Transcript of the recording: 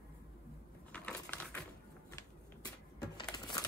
(no speech)